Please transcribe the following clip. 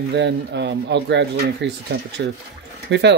And then I'll gradually increase the temperature. We've had